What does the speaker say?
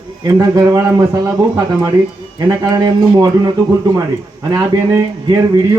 એમના ઘરવાળા મસાલા બહુ ખાતા મારી, એના કારણે એમનું મોઢું નહોતું ખુલતું મારી. અને આ બેને ઘેર વિડીયો.